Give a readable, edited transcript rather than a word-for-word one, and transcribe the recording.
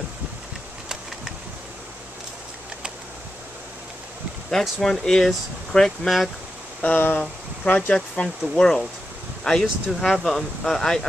Next one is Craig Mack, Project Funk the World. I used to have I